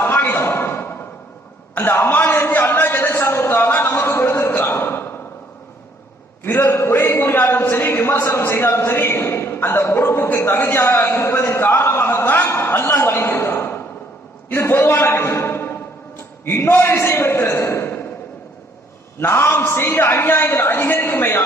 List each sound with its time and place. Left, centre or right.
0.0 s a sound: left
6.4 s a man's voice: left
19.2 s a man's voice: left